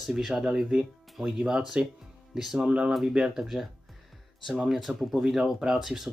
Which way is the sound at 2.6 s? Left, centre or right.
Right.